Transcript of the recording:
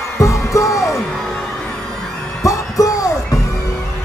Popcorn! Popcorn!